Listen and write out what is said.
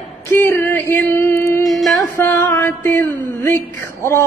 إن نفعت الذكرى.